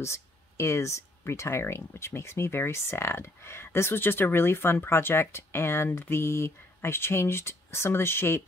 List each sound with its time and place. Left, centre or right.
0.0 s speech: left